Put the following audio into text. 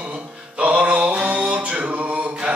The road to.